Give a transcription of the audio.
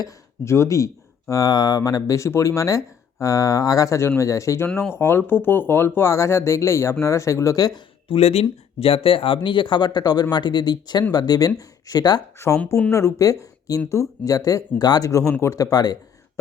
যদি মানে বেশি পরিমাণে আগাছা জন্মে যায়। সেই জন্য অল্প অল্প আগাছা দেখলেই আপনারা সেগুলোকে তুলে দিন, যাতে আপনি যে খাবারটা টবের মাটিতে দিচ্ছেন বা দেবেন সেটা সম্পূর্ণরূপে কিন্তু যাতে গাছ গ্রহণ করতে পারে।